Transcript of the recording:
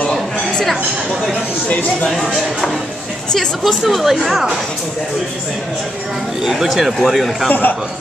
See that? See, it's supposed to look like that. It looks kind of bloody on the camera, but.